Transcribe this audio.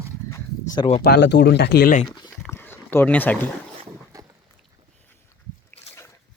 सर्व पाला तोडून टाकलेलं आहे तोडण्यासाठी.